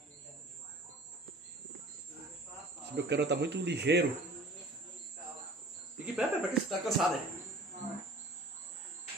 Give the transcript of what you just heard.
Esse meu canal tá muito ligeiro. Fique em pé, porque você tá cansado, né?